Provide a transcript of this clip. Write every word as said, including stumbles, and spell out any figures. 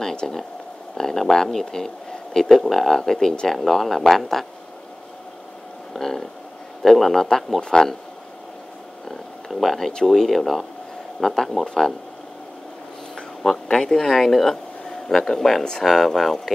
Này chẳng hạn. Đấy, nó bám như thế thì tức là ở cái tình trạng đó là bán tắc. Đấy, tức là nó tắc một phần. Đấy, các bạn hãy chú ý điều đó, nó tắc một phần. Hoặc cái thứ hai nữa là các bạn sờ vào cái.